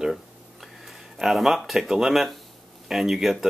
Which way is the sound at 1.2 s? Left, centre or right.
Centre.